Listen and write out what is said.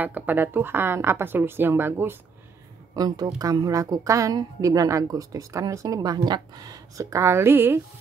Kepada Tuhan apa solusi yang bagus untuk kamu lakukan di bulan Agustus, karena di sini banyak sekali.